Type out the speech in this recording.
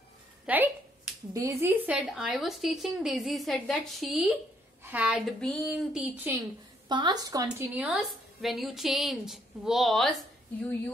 Right? Daisy said I was teaching. Daisy said that she had been teaching. Past continuous, when you change was, you